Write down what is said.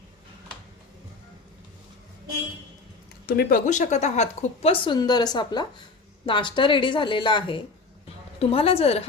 तुम्ही बघू शकत आहात, खूपच सुंदर असा आपला नाश्ता रेडी झालेला आहे. तुम्हाला जर